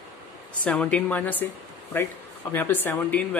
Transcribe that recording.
17 minus a, right. अब यहाँ पे 17।